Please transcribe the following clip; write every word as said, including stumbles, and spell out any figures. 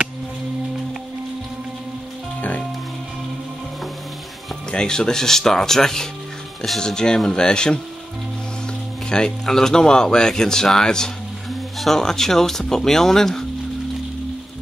Okay. Okay, so this is Star Trek. This is a German version. Okay, and there was no artwork inside, so I chose to put my own in.